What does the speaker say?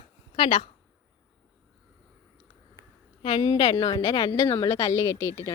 കണ്ടോ, രണ്ടെണ്ണം ഉണ്ട്. രണ്ടും നമ്മൾ കല്ല് കെട്ടിയിട്ടിട്ടുണ്ട്.